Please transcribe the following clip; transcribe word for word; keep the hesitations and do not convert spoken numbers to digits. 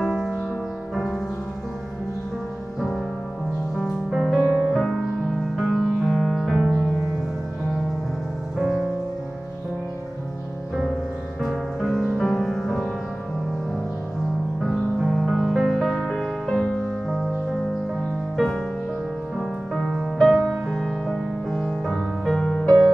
(no speech)